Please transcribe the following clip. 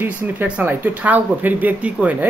डिसइन्फेक्सनलाई, त्यो ठाउँको, फेरि व्यक्तिको होइन है।